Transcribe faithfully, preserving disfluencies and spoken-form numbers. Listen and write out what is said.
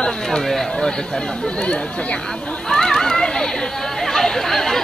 我我的天哪！